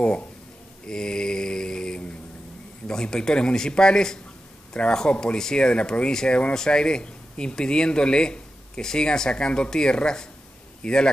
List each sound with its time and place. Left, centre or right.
0.8 s mantra: centre
2.9 s a man's voice: centre